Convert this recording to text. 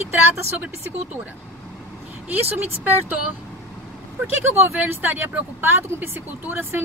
Trata sobre piscicultura. Isso me despertou. Por que que o governo estaria preocupado com piscicultura, sendo